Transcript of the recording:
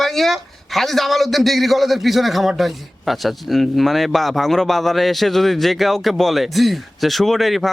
ভাঙিয়া হাজী জামাল উদ্দিন ডিগ্রি কলেজের পিছনে খামারটা হয়েছে। আচ্ছা, মানে ভাঙ্গুড়া বাজারে এসে যদি যে কাউকে বলে যে শুভ ডেইরি।